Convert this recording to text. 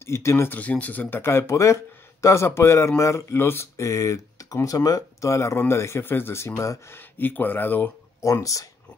Y tienes 360k de poder. Te vas a poder armar los, ¿cómo se llama? Toda la ronda de jefes de cima y cuadrado 11.